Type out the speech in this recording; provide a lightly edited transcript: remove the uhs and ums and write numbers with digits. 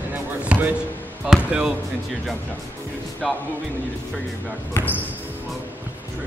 And then we're gonna switch uphill into your jump shot. You just stop moving, then you just trigger your back foot. Slow, trigger.